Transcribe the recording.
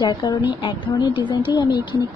যার কারণে এক ধরনের ডিজাইনটাই আমি এখানে।